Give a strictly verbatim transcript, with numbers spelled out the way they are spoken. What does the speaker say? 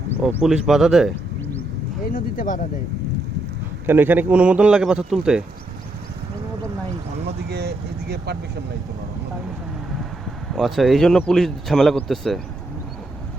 ও, police বাধা দেয়? এই নদীতে বাধা দেয়। কেন, এখানে কি অনুমোদন লাগে পাথর তুলতে? অনুমোদন নাই। অন্যদিকে এদিকে পারমিশন নাই তোলার। পারমিশন নাই। ও আচ্ছা, এই জন্য পুলিশ ঝামেলা করতেছে।